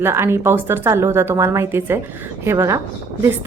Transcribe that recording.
आणि पाऊस तर चालू होता, तुम्हाला माहितीच आहे. हे बघा, दिसतं.